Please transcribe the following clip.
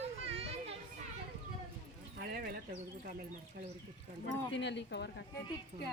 ಹಳೆವೆಲ್ಲ ತೆಗೆದ್ಬಿಟ್ಟು ಆಮೇಲೆ ಮಕ್ಕಳವ್ರಿಗೆ ಕಿತ್ಕೊಂಡು. ಅಲ್ಲಿ ಕವರ್.